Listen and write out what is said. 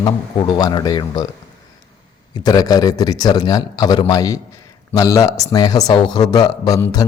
എണ്ണം കൂടുവാനിടയുണ്ട്. ഇത്തരക്കാരെ തിരിച്ചറിഞ്ഞാൽ അവരുമായി നല്ല സ്നേഹ സൗഹൃദ ബന്ധം.